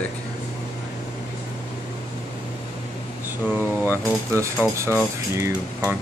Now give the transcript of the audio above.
So I hope this helps out for you punk.